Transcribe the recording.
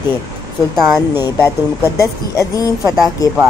थे। सुल्तान ने बैतुल मुक़द्दस की अजीम फ़तह के बाद।